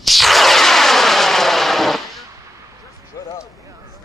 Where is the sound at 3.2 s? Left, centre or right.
Left.